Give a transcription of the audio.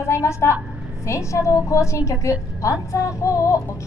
ございました。戦車道行進曲パンツァー4をお聴き。